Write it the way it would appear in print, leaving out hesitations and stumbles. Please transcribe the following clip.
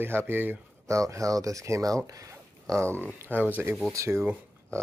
Happy about how this came out. I was able to